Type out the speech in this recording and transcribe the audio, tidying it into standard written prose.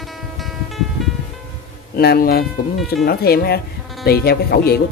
Nam cũng xin nói thêm ha, tùy theo cái khẩu vị của.